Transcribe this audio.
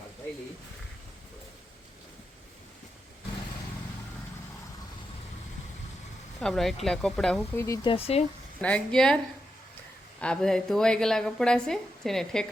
આપણે એટલા કપડાં સૂકવી દીધા છે. 11. આ બધા ધોવાઈ ગયેલા કપડાં છે જેને ઠેકા.